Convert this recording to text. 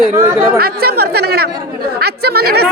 അച്ഛൻ പുറത്തിറങ്ങണം. അച്ഛൻ വന്നിട്ട്.